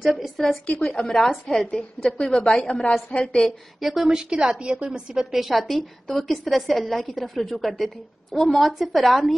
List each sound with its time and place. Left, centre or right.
0.0 s a woman's voice: centre
0.7 s a woman's voice: centre
3.8 s a woman's voice: centre
5.3 s a woman's voice: centre